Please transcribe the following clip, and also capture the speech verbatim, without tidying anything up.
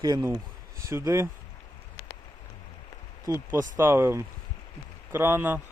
Кинув сюди. Тут поставив крана.